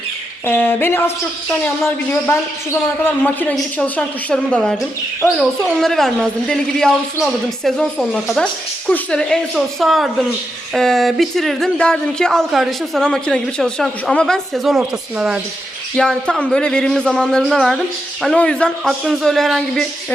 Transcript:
Beni az çok tanıyanlar biliyor. Ben şu zamana kadar makine gibi çalışan kuşlarımı da verdim. Öyle olsa onları vermezdim. Deli gibi yavrusunu alırdım sezon sonuna kadar. Kuşları en son sağardım, bitirirdim. Derdim ki al kardeşim sana makine gibi çalışan kuş. Ama ben sezon ortasında verdim. Yani tam böyle verimli zamanlarında verdim. Hani o yüzden aklınıza öyle herhangi bir